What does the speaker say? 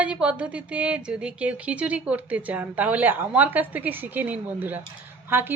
পদ্ধতিতে যদি কেউ খিচুড়ি করতে চান তাহলে আমার কাছ থেকে শিখে নিন বন্ধুরা। ফাঁকি।